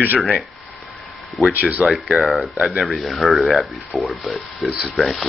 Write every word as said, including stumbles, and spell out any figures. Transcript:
Username, which is like, uh, I've never even heard of that before, but this has been.